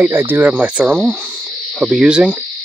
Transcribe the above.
I do have my thermal I'll be using.